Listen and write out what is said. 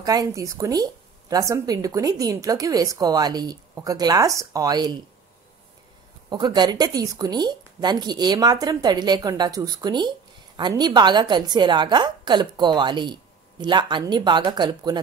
నిమ్మకాయని తీసుకుని రసం పిండుకుని దీంట్లోకి వేసుకోవాలి. ఒక గ్లాస్ ఆయిల్, ఒక గరిటె తీసుకుని దానికి ఏమాత్రం తడి లేకుండా చూసుకుని అన్నీ బాగా కలిసేలాగా కలుపుకోవాలి. ఇలా అన్నీ బాగా కలుపుకున్న